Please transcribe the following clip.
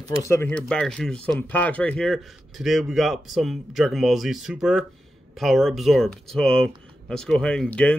47 here, back to some packs right here. Today we got some Dragon Ball Z Super Power Absorbed. So let's go ahead and get